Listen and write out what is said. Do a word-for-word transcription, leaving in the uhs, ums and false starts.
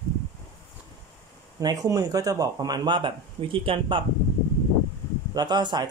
ในคู่มือก็จะบอกประมาณว่าแบบวิธีการปรับ แล้วก็สาย